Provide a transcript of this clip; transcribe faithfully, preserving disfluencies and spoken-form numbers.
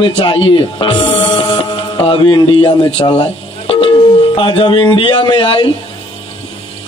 में चाहिए, अब इंडिया में चला। आ जब इंडिया में आई।